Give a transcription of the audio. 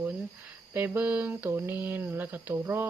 ไปเบิ่งตัวเน้นแล้วก็ตัวรอ